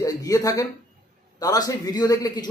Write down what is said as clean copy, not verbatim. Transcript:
গিয়ে থাকেন, তারা সেই ভিডিও দেখলে কিছু।